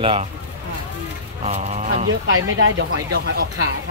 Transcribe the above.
เหรอ อ๋อ ทำเยอะไปไม่ได้เดี๋ยวหอยออกขาค่ะ